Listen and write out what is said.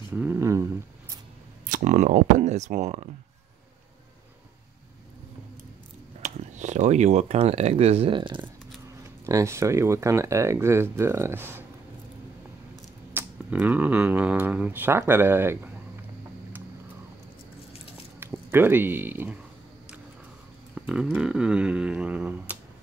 I'm going to open this one. Show you what kind of egg this is. And show you what kind of eggs is this. Chocolate egg. Goody.